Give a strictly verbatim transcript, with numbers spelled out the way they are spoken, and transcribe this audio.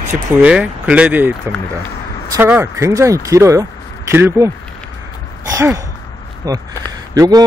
지프의 글래디에이터입니다. 차가 굉장히 길어요. 길고 커요. 어, 요거.